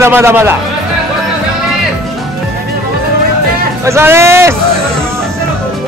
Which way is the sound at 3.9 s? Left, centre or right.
Centre.